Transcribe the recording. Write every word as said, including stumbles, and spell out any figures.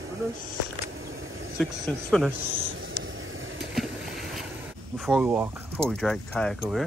Finesse. Six cents finesse. Before we walk, before we drag the kayak over here.